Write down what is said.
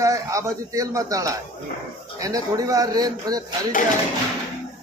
આ બાજુ તેલમાં તળાય, એને થોડી વાર રેન પછી ઠરી જાય.